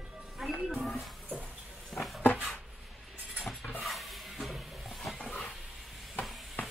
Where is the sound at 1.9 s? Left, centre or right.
Centre.